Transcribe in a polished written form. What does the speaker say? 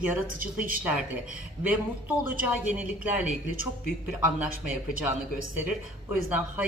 Yaratıcılığı işlerde ve mutlu olacağı yeniliklerle ilgili çok büyük bir anlaşma yapacağını gösterir. O yüzden.